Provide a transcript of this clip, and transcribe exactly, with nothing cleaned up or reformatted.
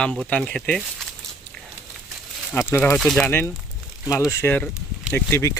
Rambutan খেতে। আপনারা হয়তো জানেন, মালয়েশিয়ার একটি বিখ্যাত।